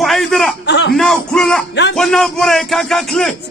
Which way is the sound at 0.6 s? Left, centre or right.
Left.